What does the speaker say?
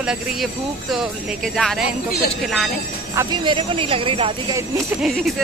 लग रही है भूख, तो लेके जा रहे हैं इनको कुछ खिलाने। अभी मेरे को नहीं लग रही राधिका इतनी तेजी से।